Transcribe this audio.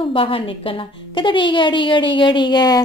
तुम बाहर निकलना। कहता ठीक है ठीक है ठीक है ठीक है।